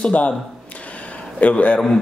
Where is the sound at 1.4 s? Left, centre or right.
Left.